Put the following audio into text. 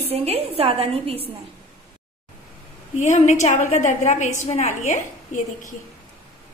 पीसेंगे, ज़्यादा नहीं पीसना है। ये हमने चावल का दरदरा पेस्ट बना लिया है, ये देखिए।